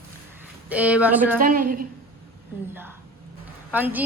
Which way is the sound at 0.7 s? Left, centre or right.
Centre.